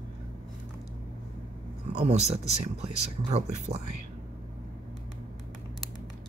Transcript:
I'm almost at the same place. I can probably fly.